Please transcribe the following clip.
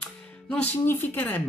Non significherebbe